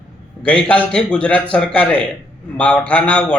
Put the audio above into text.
ગઈકાલથી ગુજરાત સરકારે માવઠાના.